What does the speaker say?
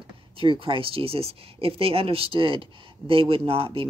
through Christ Jesus. If they understood, they would not be